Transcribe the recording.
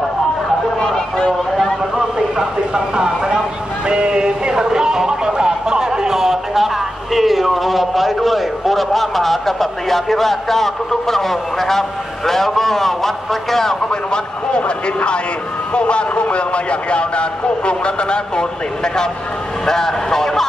ศาลเจ้าพ่อหลักเมืองนะครับแล้วก็สิ่งศักดิ์สิทธิ์ต่างๆนะครับ มีที่สถิตของปราสาทพระเทพบิดรนะครับ ที่รวมไว้ด้วยบูรพมหากษัตริยาธิราชเจ้าทุกๆพระองค์นะครับ แล้วก็วัดพระแก้วก็เป็นวัดคู่แผ่นดินไทย คู่บ้านคู่เมืองมาอย่างยาวนานคู่กรุงรัตนโกสินทร์นะครับนะฮะก่อน